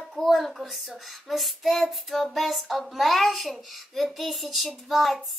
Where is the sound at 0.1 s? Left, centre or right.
Centre.